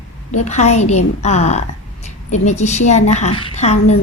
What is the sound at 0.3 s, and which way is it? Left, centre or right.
A woman's voice, centre.